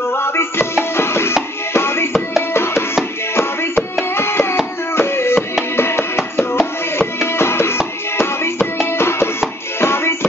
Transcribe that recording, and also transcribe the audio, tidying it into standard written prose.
I'll be singing, I'll be singing, I'll be singing in the rain. So I'll be singing, I'll be singing, I'll be singing.